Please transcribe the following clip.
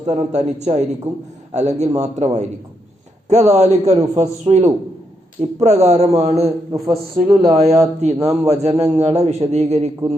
തനിച്ചായിരിക്കും അല്ലെങ്കിൽ മാത്രമായിരിക്കും. കദാലിക നുഫസ്സിലു, ഇപ്രകാരമാണ് നുഫസ്സിലു ലായാത്തി, നാം വചനങ്ങളെ വിശദീകരിക്കുന്നത്.